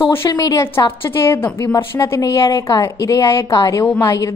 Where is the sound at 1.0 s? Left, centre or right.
Left.